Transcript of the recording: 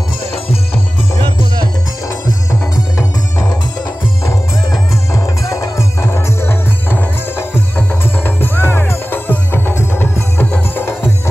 (no speech)